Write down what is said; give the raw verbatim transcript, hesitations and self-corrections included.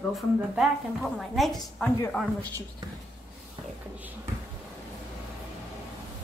Go from the back and put my nice Under Armour shoes. Air conditioning.